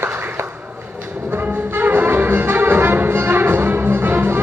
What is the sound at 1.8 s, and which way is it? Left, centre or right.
Music, right.